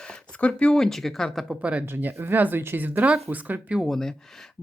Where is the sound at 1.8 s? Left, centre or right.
Right.